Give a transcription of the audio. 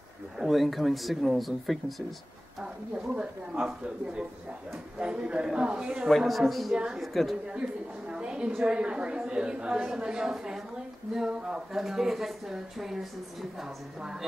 All the incoming signals and frequencies. Yeah, we'll let them. After they finish, yeah. Thank you very much. Weightlessness. It's good. You're finished now. Enjoy your break. Yeah, thank you. Your family? No, no, just a trainer since 2000. Wow.